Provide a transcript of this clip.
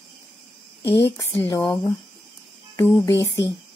X log 2 base e.